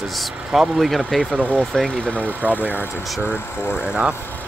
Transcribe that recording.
Is probably going to pay for the whole thing, even though we probably aren't insured for enough.